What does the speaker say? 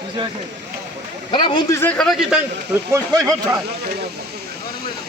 কারা ফোন দিছে, কারা কি তাই কই কই ফোন?